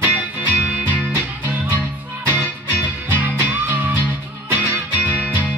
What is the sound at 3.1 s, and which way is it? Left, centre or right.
Music, right.